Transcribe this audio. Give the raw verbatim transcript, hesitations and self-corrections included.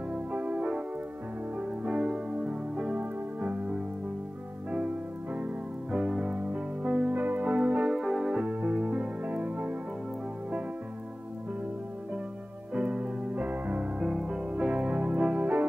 (no speech)